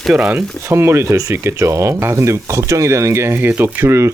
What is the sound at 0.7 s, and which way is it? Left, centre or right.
Speech, right.